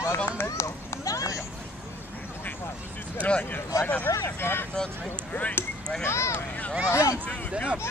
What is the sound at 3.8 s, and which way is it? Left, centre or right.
Speech, left.